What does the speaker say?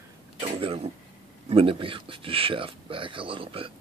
And we're going to manipulate the shaft back a little bit.